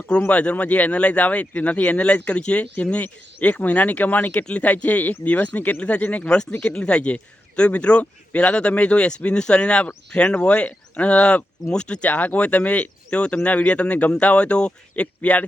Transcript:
Chrome બ્રાઉઝરમાં જે analyse આવે તેનાથી એનાલાઇઝ કર્યું છે, તેમની એક મહિનાની કમાણી કેટલી થાય છે, એક દિવસની કેટલી થાય છે અને એક વર્ષની કેટલી થાય છે. તો મિત્રો, પહેલાં તો તમે જો એસપી હિન્દુસ્તાનીના ફ્રેન્ડ હોય અને મોસ્ટ ચાહક હોય તમે, તો તમને આ વિડીયો તમને ગમતા હોય તો એક પ્યાર.